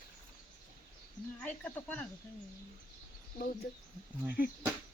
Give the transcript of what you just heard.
ऐका तर कोणाचं तुम्ही. बहुत.